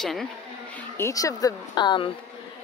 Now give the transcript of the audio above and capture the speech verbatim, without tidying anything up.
Each of the um,